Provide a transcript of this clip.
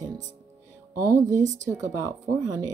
All this took about 400.